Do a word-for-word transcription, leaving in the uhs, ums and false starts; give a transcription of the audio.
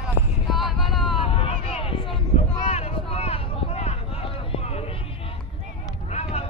Dai, va là!